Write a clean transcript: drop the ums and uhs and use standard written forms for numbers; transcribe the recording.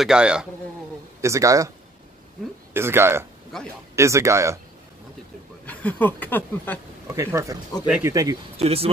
Izakaya. Izakaya? Izakaya. Izakaya. Okay, perfect. Okay. Thank you, thank you. Dude, this is what